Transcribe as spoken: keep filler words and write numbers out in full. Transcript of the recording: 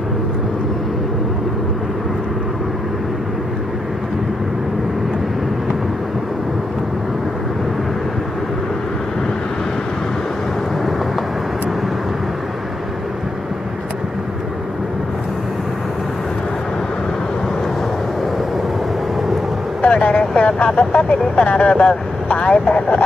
November nine Sierra Papa, stop your descent at or above five.